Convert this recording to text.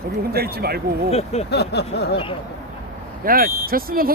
거기 혼자 있지 말고. 야, 졌으면.